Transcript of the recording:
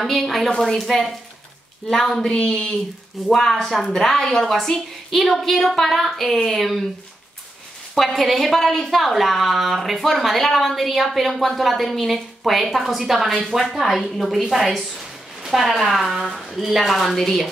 También ahí lo podéis ver, Laundry Wash and Dry o algo así. Y lo quiero para pues que deje paralizado la reforma de la lavandería, pero en cuanto la termine, pues estas cositas van a ir puestas ahí. Lo pedí para eso, para la lavandería.